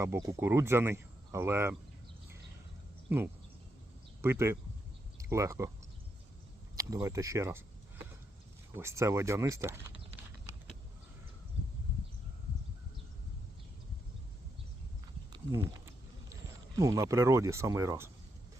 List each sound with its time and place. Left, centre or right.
0.0 s speech: centre
3.1 s speech: centre
6.7 s speech: centre
15.3 s a sound: centre
16.3 s speech: centre